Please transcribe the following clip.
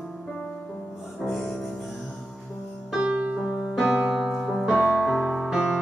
My baby now.